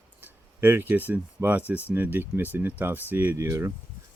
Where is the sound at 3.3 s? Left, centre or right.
Right.